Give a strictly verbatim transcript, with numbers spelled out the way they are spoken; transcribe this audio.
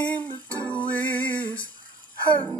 To do is hurt.